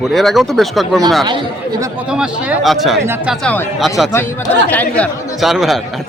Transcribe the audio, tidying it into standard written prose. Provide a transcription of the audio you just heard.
এর আগেও তো বেশ কয়েকবার মনে হয় আসছে। এবার প্রথম আসছে। আচ্ছা। এনার চাচা হয়। আচ্ছা। ভাই, এবার তাহলে চারবার। চারবার।